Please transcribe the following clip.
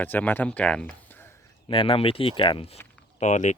ก็จะมาทำการ แนะนำวิธีการต่อเหล็ก